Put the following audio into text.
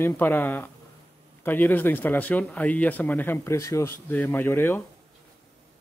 Para talleres de instalación, ahí ya se manejan precios de mayoreo.